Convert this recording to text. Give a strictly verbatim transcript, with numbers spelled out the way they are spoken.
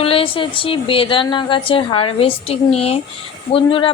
চলে এসেছি বেদানা গাছের হারভেস্টিং নিয়ে। বন্ধুরা।